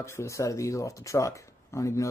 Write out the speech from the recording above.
For a set of these off the truck. I don't even know.